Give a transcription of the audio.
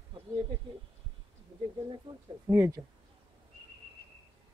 আপনি এটা কি নিজের জন্য করছেন? নিজের জন্য।